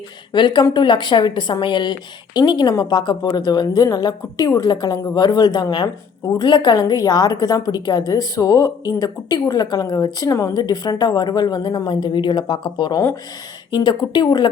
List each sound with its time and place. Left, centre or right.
0.3 s a woman's voice: left
3.8 s a woman's voice: left
4.7 s a woman's voice: left
10.5 s a woman's voice: left
13.7 s a woman's voice: left